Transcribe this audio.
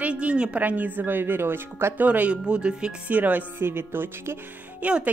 В середине пронизываю веревочку, которой буду фиксировать все виточки. И вот